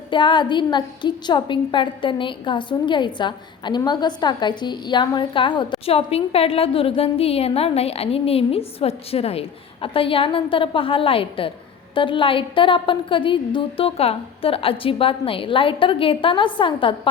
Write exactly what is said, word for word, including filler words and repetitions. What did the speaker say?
त्याआधी नक्कीच chopping pad त्याने घासून घ्यायचा आणि मगच टाकायची. यामुळे काय होतं, चॉपिंग पॅडला दुर्गंधी येणार नाही आणि नेहमी स्वच्छ राहील. आता यानंतर पहा लायटर. तर लायटर आपण कधी धुतो का? तर अजिबात नाही. लायटर घेतानाच सांगतात.